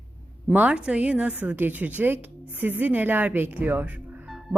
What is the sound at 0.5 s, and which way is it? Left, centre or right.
A woman's voice, right.